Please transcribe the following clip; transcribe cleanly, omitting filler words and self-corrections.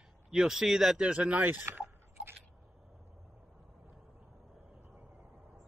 You'll see that there's a nice